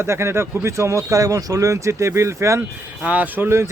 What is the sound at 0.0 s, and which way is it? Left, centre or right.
Speech, right.